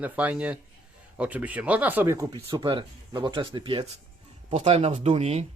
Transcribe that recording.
Fajnie. Oczywiście można sobie kupić super nowoczesny piec. Powstałem nam z Duni.